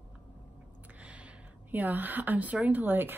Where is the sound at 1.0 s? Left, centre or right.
Right.